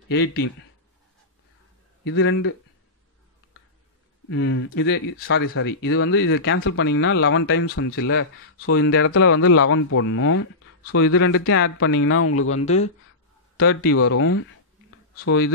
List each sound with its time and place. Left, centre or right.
0.1 s a man's voice: left
2.0 s speech: left
4.3 s speech: left
12.6 s speech: centre
13.6 s a man's voice: left